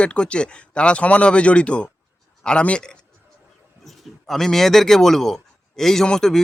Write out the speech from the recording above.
করছে, তারা সমানভাবে জড়িত। আর আমি মেয়েদেরকে বলবো, এই সমস্ত।